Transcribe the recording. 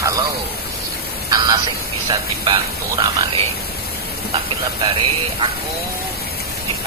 Halo, ana sing bisa dibantu ramane? Tapi lebare aku.